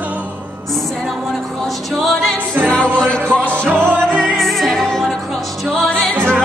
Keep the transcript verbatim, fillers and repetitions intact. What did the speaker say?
Said I wanna cross Jordan. Said I wanna cross Jordan. Said I wanna cross Jordan.